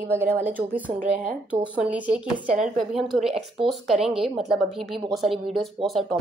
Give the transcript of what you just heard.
वगैरह वाले जो भी सुन रहे हैं तो सुन लीजिए कि इस चैनल पे भी हम थोड़े एक्सपोज करेंगे, मतलब अभी भी बहुत सारी वीडियोस, बहुत सारे टॉपिक।